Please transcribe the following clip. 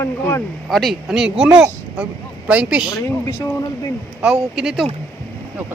Kuan. Adi, ani guno. Ay, flying fish. Waray bison, Alvin. Aw, okay nito.